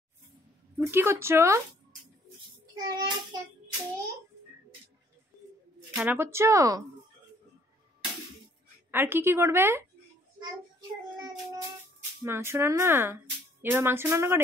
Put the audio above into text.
তুমি কি করছো? খেলা করছো? আর কি কি করবে? মাংস রান্না। এবার মাংস রান্না করে।